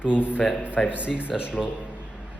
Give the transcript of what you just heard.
256 আসলো।